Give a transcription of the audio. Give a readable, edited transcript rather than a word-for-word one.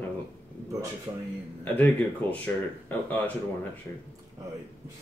Books are funny. And I did get a cool shirt. Oh, I should have worn that shirt. Oh,